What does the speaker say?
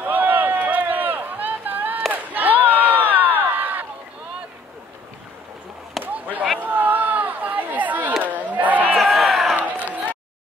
哇！是有人。